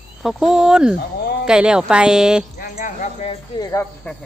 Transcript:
พอคุณใกล้แล้วไป ย่างๆครับแม่ซี่ครับ